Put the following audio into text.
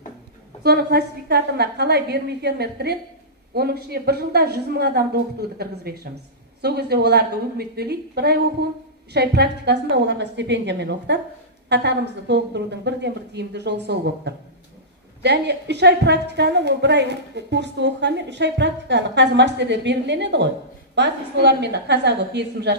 Соның классификаторына қалай вермифермер кіреді, оның ішіне бір жылда 100 000 адамды оқытуды кіргізбекшіміз. Сол кезде оларды өкімет төлейді бір ай оқуын, 3 ай практикасында оларға стипендиямен оқытады. Қатарымызды толықтырудың бірден бір тиімді жолы сол болып тұр. Және 3 ай практиканы, ол бір ай курсты оқығанмен, 3 ай практиканы қазір мастерлер белгіленеді ғой. Барып солармен ҚазАГРО келісім.